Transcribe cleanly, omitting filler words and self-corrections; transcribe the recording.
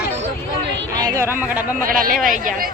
અહીંયા જો રમકડા બમકડા લેવાઈ ગયા.